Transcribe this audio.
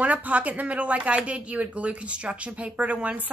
Want a pocket in the middle like I did, you would glue construction paper to one side.